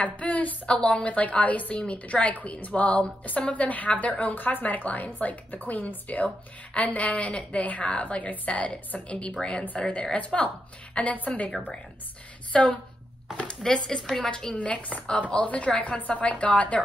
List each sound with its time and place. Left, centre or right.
0.2 s a woman's voice: left
12.5 s speech: centre
14.2 s a woman's voice: left